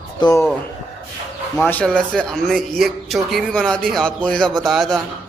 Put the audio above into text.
तो माशाल्लाह से हमने ये चौकी भी बना दी, आपको ऐसा बताया था।